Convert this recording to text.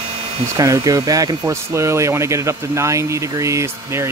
Just kind of go back and forth slowly. I want to get it up to 90 degrees. There